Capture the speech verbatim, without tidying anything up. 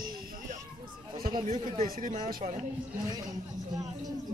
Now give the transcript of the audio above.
Ça va mieux que de baisser les mains à cheval. Hein.